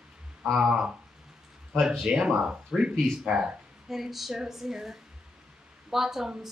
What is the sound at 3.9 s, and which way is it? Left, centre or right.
A woman's voice, centre.